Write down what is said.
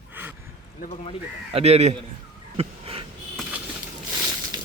இந்த பக்கம் அடிக்கட்டா? அடி அடி.